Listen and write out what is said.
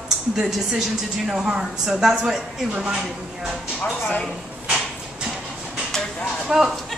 The decision to do no harm. So that's what it reminded me of. All right. Well,